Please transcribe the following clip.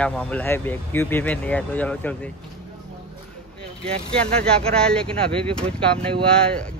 क्या मामला है, बैंक क्यों पेमेंट नहीं आया। तो चलो चलते बैंक के अंदर जाकर आया, लेकिन अभी भी कुछ काम नहीं हुआ।